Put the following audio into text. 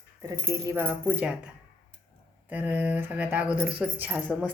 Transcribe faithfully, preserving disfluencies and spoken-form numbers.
तर केली बघा पूजा आता. तर सगळ्यात अगोदर स्वच्छ असं मस्त.